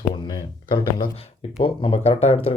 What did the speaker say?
1. கரெக்டுங்களா? இப்போது நம்ம கரெக்டாக எடுத்துருக்க.